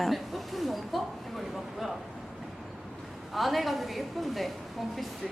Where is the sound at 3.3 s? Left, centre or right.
Centre.